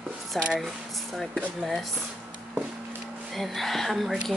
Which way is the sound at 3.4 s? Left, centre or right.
Centre.